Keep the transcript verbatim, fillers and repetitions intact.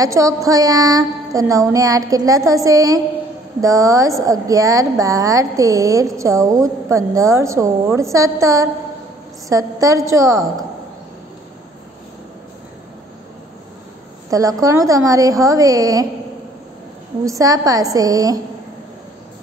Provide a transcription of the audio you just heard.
ચોક થયા? તો નવને આઠ કેટલા થશે? દસ, અગિયાર, બાર, તેર, ચૌદ, પંદર, સોળ, સત્તર. સત્તર ચોક. તો લખવાનું તમારે હવે ઉષા પાસે.